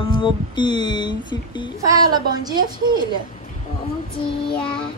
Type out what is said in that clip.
Meu príncipe. Fala, bom dia, filha. Bom dia.